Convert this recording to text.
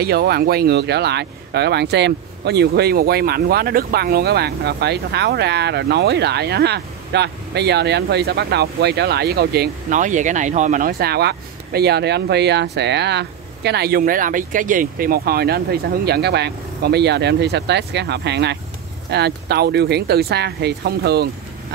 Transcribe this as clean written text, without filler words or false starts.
Vô các bạn quay ngược trở lại rồi các bạn xem, có nhiều khi mà quay mạnh quá nó đứt băng luôn các bạn, rồi phải tháo ra rồi nối lại đó ha. Rồi bây giờ thì anh Phi sẽ bắt đầu quay trở lại với câu chuyện nói về cái này thôi mà nói xa quá. Bây giờ thì anh Phi sẽ cái này dùng để làm cái gì thì một hồi nữa anh Phi sẽ hướng dẫn các bạn. Còn bây giờ thì anh Phi sẽ test cái hộp hàng này. Tàu điều khiển từ xa thì thông thường.